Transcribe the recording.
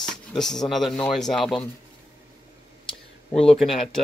This is another noise album. We're looking at